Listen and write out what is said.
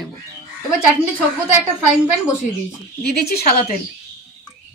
এবার চাটনিটা ছকবো, তো একটা ফ্রাইং প্যান বসিয়ে দিয়েছি, দিয়ে দিচ্ছি সাদা তেল।